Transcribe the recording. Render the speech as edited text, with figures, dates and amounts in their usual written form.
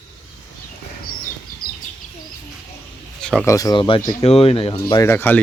সকাল সকাল বাড়িতে কেউই নাই, এখন বাড়িটা খালি।